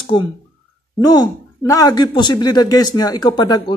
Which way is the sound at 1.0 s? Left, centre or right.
Centre.